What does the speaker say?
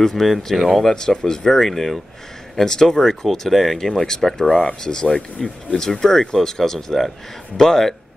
Movement, you know, all that stuff was very new and still very cool today. And a game like Specter Ops is like, it's a very close cousin to that. But